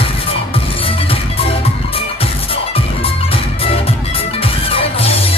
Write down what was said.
(no speech)